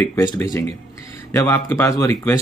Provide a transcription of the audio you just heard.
Request भेजेंगे। जब आपके पास वो रिक्वेस्ट